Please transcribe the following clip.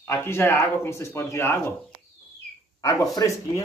Aqui já é água, como vocês podem ver, água. Água fresquinha.